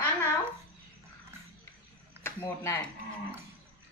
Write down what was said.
Ăn nào. Một này.